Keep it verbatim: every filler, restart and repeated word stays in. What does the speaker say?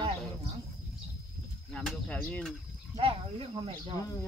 ยำอยู่แถวนี้ แม่เอาเรื่องของแม่ยอม